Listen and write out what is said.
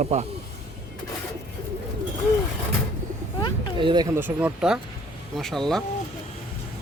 পা। এই যে দেখেন দর্শক নটটা, মাশাআল্লাহ।